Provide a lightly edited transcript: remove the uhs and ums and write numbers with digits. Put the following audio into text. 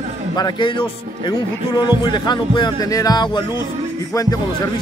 Para que ellos en un futuro no muy lejano puedan tener agua, luz y cuenten con los servicios.